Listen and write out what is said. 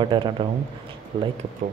Around like a pro.